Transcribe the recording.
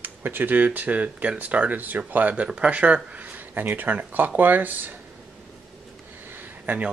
What you do to get it started is you apply a bit of pressure and you turn it clockwise, and you'll